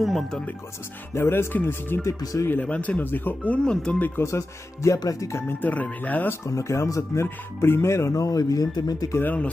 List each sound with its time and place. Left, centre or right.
0.0 s speech: centre
1.1 s speech: left
2.0 s speech: left
2.6 s speech: centre
4.2 s speech: left
5.5 s speech: left
6.4 s speech: left